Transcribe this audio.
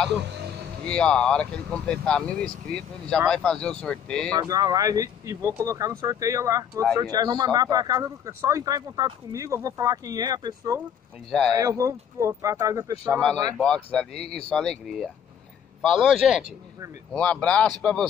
E ó, a hora que ele completar 1000 inscritos, ele já vai fazer o sorteio. Vou fazer uma live e vou colocar no sorteio lá. Vou sortear e vou mandar pra casa do... Só entrar em contato comigo, eu vou falar quem é a pessoa. E já é. Aí eu vou atrás da pessoa. Chamar no inbox ali e só alegria. Falou, gente? Um abraço pra você.